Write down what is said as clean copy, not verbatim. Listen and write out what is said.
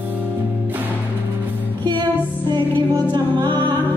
Que eu sei que vou te amar.